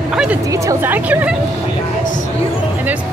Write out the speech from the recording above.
Are the details accurate? Oh my gosh. And there's